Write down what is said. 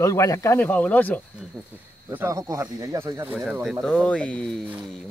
Los guayacanes, fabuloso. Yo trabajo con jardinería, soy jardinero. Pues ante todo y